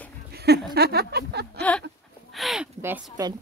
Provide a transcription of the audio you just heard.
Best friend.